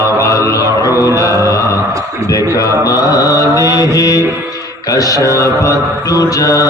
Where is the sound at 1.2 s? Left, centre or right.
Left.